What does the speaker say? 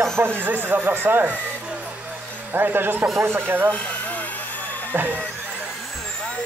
Carboniser ses adversaires. Hein, t'as juste pour toi, ça, Kevin.